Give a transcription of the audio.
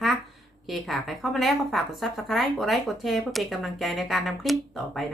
โอเคค่ะใครเข้ามาแล้วก็ฝากกด subscribe กดไลค์กดแชร์เพื่อเป็นกำลังใจในการทำคลิปต่อไป